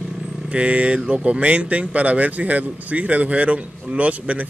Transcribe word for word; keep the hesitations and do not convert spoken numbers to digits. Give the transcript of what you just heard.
Que lo comenten para ver si, redu- si redujeron los beneficios.